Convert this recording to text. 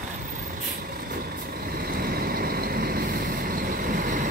(no speech)